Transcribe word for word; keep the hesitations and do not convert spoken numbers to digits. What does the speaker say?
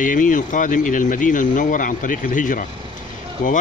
يمين القادم إلى المدينة المنورة عن طريق الهجرة.